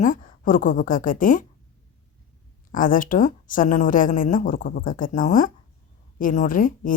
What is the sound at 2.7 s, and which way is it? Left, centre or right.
A woman's voice, left.